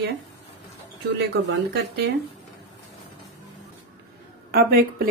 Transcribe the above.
चूल्हे को बंद करते हैं। अब एक प्लेट।